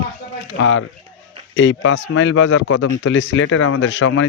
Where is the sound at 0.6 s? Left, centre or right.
Left.